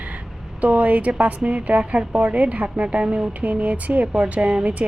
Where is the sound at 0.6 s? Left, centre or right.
Right.